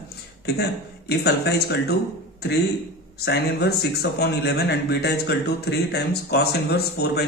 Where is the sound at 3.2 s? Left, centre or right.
Left.